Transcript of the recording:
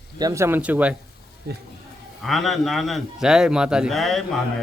કેમ છે મનસુખભાઈ? આનંદ આનંદ. જય માતાજી. જય મહાદેવ.